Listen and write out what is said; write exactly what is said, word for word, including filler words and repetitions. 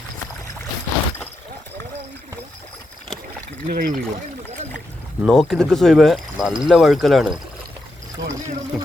നോക്കി നിൽക്ക് സുഹൈബേ, നല്ല വഴുക്കലാണ്.